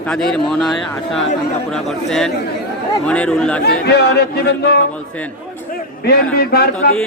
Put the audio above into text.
তাদের মনের আশা আকাঙ্ক্ষা পুরা করছেন, মনের উল্লাসে কথা বলছেন। বিএনপির।